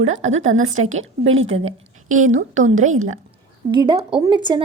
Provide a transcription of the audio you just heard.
ಕೂಡ ಅದು ತನ್ನಷ್ಟಕ್ಕೆ ಬೆಳೀತದೆ, ಏನು ತೊಂದರೆ ಇಲ್ಲ. ಗಿಡ ಒಮ್ಮೆ ಚೆನ್ನಾಗಿ.